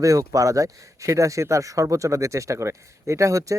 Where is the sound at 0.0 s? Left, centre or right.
Right.